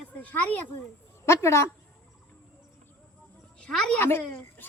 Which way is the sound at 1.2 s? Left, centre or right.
Left.